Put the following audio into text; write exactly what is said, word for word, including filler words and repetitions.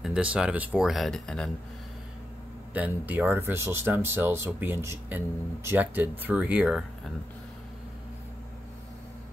In this side of his forehead, and then then the artificial stem cells will be inj- injected through here, and.